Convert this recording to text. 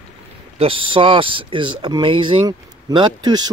The sauce is amazing. Not too sweet.